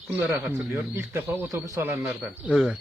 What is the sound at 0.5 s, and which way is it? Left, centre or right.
Speech, right.